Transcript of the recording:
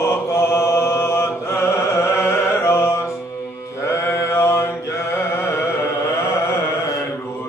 Πατέρας και αγγέλους.